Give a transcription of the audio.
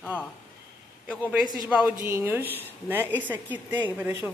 Ó, eu comprei esses baldinhos, né? Esse aqui tem, peraí, deixa eu